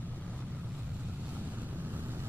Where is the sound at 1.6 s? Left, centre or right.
Right.